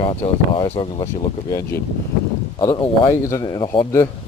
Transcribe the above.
Can't tell it's a Hyosung unless you look at the engine. I don't know why it isn't in a Honda.